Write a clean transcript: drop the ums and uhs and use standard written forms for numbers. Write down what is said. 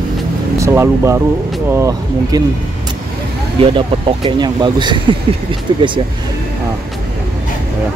Selalu baru, mungkin dia dapat tokeknya yang bagus gitu guys ya. Nah, ya.